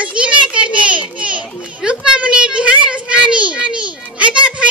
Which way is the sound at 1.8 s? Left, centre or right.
Right.